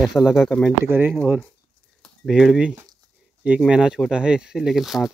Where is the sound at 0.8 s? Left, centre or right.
Right.